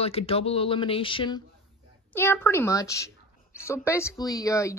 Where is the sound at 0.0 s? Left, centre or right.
Left.